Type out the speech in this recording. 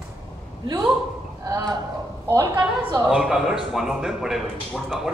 Blue, all colors or? All colors, one of them, whatever. What